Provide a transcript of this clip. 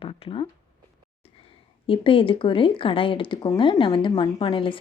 பார்க்கலாம். இப்போ இதுக்கு ஒரு கடாய் எடுத்துக்கோங்க. நான் வந்து மண்பானையில்.